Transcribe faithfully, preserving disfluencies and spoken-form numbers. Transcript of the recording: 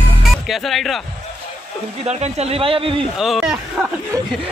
कैसा राइड रहा? उनकी धड़कन चल रही भाई अभी भी।